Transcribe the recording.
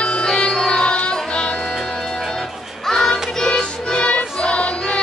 A když mě